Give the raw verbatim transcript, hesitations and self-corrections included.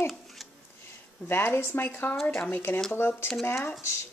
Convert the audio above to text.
That is my card. I'll make an envelope to match.